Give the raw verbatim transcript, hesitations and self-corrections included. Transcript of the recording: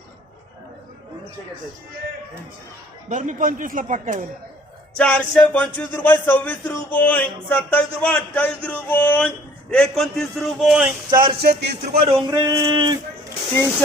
बरं, मी पंचवीस ला पक्का होईल. चारशे पंचवीस रुपये, सव्वीस रुपये, सत्तावीस रुपये, अठ्ठावीस रुपये, एकोणतीस रुपये, चारशे तीस रुपये डोंगरे, तीनशे.